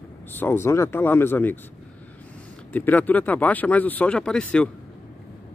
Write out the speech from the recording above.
O solzão já tá lá, meus amigos. A temperatura tá baixa, mas o sol já apareceu.